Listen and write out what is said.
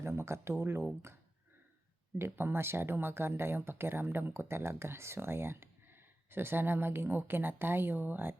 Makatulog. Hindi pa masyadong maganda yung pakiramdam ko talaga. So, ayan. So, sana maging okay na tayo at